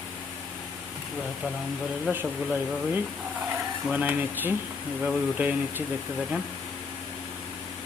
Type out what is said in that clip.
আলহামদুলিল্লাহ, সবগুলো এইভাবেই বানাই নিচ্ছি, এভাবেই উঠাই নিচ্ছি, দেখতে থাকেন।